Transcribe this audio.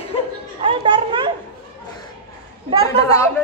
अरे डरना, डर तो सही।